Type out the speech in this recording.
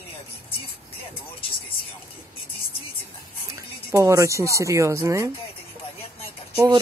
Повар очень серьезный. Повар.